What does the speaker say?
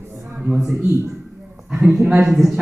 He wants to eat. And you can imagine this.